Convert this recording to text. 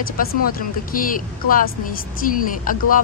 Давайте посмотрим, какие классные, стильные, а главное,